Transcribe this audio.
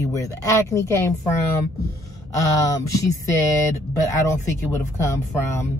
Where the acne came from. She said, but I don't think it would have come from